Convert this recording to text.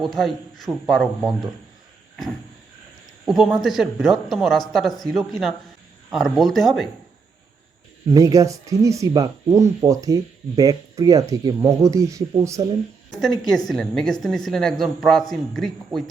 কোথায় শূর্পারক বন্দর। উপমহাদেশের বৃহত্তম রাস্তাটা ছিল কি না আর বলতে হবে? মেগাস্থিনিসই বা কোন পথে ব্যাকট্রিয়া থেকে মগধে এসে পৌঁছালেন? মেগাস্থেনি কে ছিলেন? মেগাস্থেনি ছিলেন একজন প্রাচীন গ্রিক।